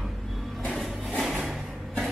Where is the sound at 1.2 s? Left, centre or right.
Centre.